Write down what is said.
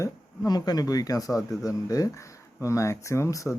നമുക്ക് അനുഭവിക്കാൻ സാധ്യതയുണ്ട്. അപ്പോൾ മാക്സിമം.